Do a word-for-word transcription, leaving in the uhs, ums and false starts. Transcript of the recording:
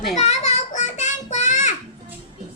เนี่ย ป้าบอกกวางแตงกวา